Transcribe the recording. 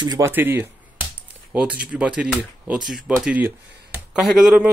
Tipo de bateria, outro tipo de bateria, outro tipo de bateria. Carregador é o mesmo.